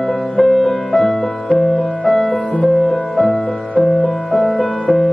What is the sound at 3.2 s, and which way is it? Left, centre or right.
Music, left.